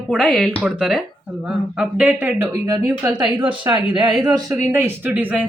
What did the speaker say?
ಕೂಡ ಹೇಳ್ಕೊಡ್ತಾರೆ ಅಲ್ವಾ? ಅಪ್ಡೇಟೆಡ್. ಈಗ ನೀವು ಕಲ್ತ 5 ವರ್ಷ ಆಗಿದೆ. 5 ವರ್ಷದಿಂದ ಇಷ್ಟು ಡಿಸೈನ್.